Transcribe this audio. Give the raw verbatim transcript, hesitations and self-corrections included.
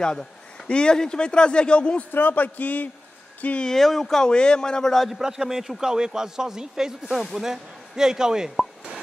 E a gente vai trazer aqui alguns trampos aqui que eu e o Cauê, mas na verdade praticamente o Cauê quase sozinho fez o trampo, né? E aí, Cauê?